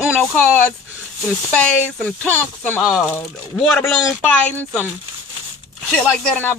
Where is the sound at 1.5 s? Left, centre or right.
Centre.